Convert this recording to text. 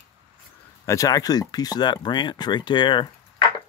That's actually a piece of that branch right there.